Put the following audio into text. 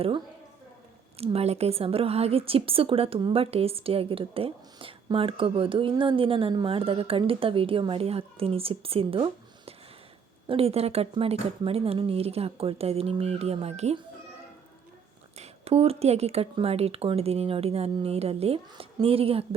ಬಾಳೆಕಾಯಿ ಸಾಂಬಾರು ಹಾಗೆ ಚಿಪ್ಸು ಕೂಡ ತುಂಬ ಟೇಸ್ಟಿಯಾಗಿರುತ್ತೆ, ಮಾಡ್ಕೋಬೋದು. ಇನ್ನೊಂದು ದಿನ ನಾನು ಮಾಡಿದಾಗ ಖಂಡಿತ ವೀಡಿಯೋ ಮಾಡಿ ಹಾಕ್ತೀನಿ ಚಿಪ್ಸಿಂದು. ನೋಡಿ, ಈ ಥರ ಕಟ್ ಮಾಡಿ ಕಟ್ ಮಾಡಿ ನಾನು ನೀರಿಗೆ ಹಾಕ್ಕೊಳ್ತಾ ಇದ್ದೀನಿ. ಮೀಡಿಯಮಾಗಿ ಪೂರ್ತಿಯಾಗಿ ಕಟ್ ಮಾಡಿ ಇಟ್ಕೊಂಡಿದ್ದೀನಿ ನೋಡಿ ನಾನು ನೀರಿಗೆ.